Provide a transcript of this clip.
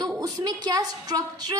तो उसमें क्या स्ट्रक्चरल।